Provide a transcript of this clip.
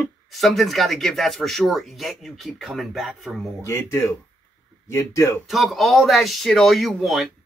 Something's got to give, that's for sure. Yet you keep coming back for more. You do. You do. Talk all that shit all you want.